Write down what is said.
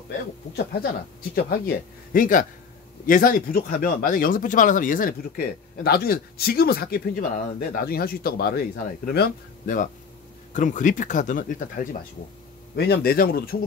빼고 복잡하잖아, 직접 하기에. 그러니까 예산이 부족하면, 만약에 영상 편집하려면 사람 예산이 부족해. 나중에, 지금은 4K 편집을 안 하는데 나중에 할 수 있다고 말을 해, 이 사람이. 그러면 내가 그럼 그래픽 카드는 일단 달지 마시고, 왜냐면 내장으로도.